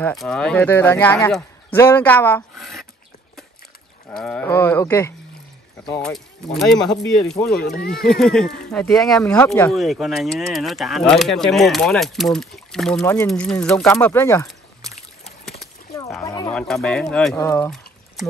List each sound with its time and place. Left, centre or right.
0.0 s speech: centre
4.2 s speech: centre
7.6 s speech: left
7.9 s speech: centre
16.2 s speech: centre